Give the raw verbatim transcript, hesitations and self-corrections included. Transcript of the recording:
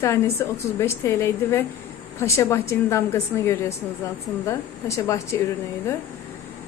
Tanesi otuz beş T L'ydi ve Paşabahçe'nin damgasını görüyorsunuz altında. Paşabahçe ürünüydü.